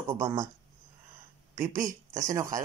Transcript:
Con mamá. Pipi, ¿estás enojado?